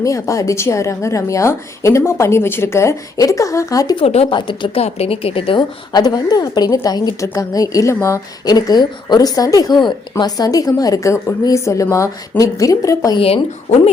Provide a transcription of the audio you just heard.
அப்பா அதிர்ச்சி ஆகிறாங்க. ரம்யா, என்னம்மா பண்ணி வச்சிருக்க, எதுக்காக கார்த்தி போட்டோவை பார்த்துட்டு இருக்க அப்படின்னு கேட்டதும் அது வந்து அப்படின்னு தயங்கிட்டு இருக்காங்க. இல்லம்மா, எனக்கு ஒரு சந்தேகமா இருக்கு, உண்மையை சொல்லுமா, நீ விரும்புற பையன் உண்மை.